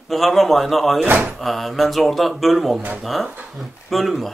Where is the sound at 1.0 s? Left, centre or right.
Right.